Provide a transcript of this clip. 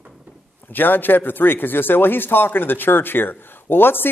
John chapter 3, because you'll say, well, he's talking to the church here. Well, let's see.